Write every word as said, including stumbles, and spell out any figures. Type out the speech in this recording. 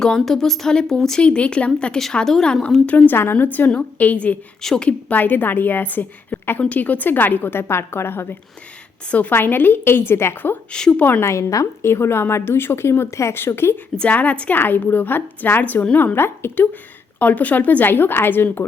গন্তব্যস্থলে পৌঁছেই দেখলাম তাকে সাদর আমন্ত্রণ জানানোর জন্য এই যে সখী বাইরে দাঁড়িয়ে আছে। এখন ঠিক হচ্ছে গাড়ি কোথায় পার্ক করা হবে। সো ফাইনালি এই যে দেখো সুপর্ণা এর নাম, এ হলো আমার দুই সখীর মধ্যে এক সখী, যার আজকে আইবুড়ো ভাত, যার জন্য আমরা একটু অল্প স্বল্প যাই হোক আয়োজন করি।